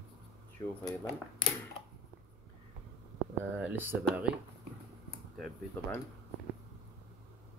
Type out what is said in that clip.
شوف أيضا لسه باغي تعبي طبعا.